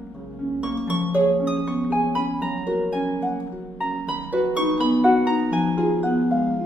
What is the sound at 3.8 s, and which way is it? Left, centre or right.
Harp, right.